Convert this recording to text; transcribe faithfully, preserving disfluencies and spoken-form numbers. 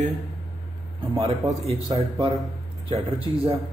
हमारे पास एक साइड पर चेडर चीज़ है।